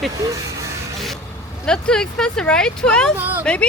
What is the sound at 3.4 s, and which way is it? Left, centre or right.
Speech, centre.